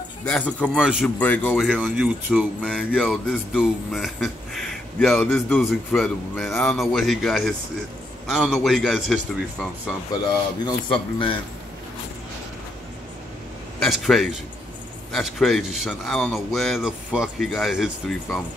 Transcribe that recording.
That's a commercial break over here on YouTube, man. Yo, this dude, man. Yo, this dude's incredible, man. I don't know where he got his history from, son. But you know something, man? That's crazy. That's crazy, son. I don't know where the fuck he got his history from.